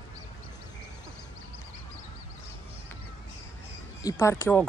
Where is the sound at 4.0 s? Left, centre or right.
Centre.